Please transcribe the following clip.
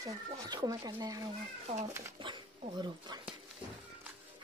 Watch को मैं करने जा रहा हूँ और ओपन और ओपन।